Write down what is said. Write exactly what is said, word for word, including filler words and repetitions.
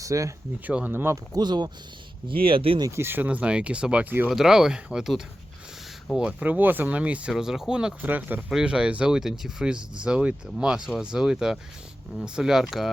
Все, нічого нема по кузову. Є один якийсь, що не знаю, які собаки його драли. Отут. От, привозимо на місце розрахунок, трактор приїжджає, залит антифриз, залит масло, залита м, солярка.